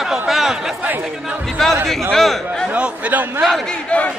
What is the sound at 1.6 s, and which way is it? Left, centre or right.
A man's voice, centre.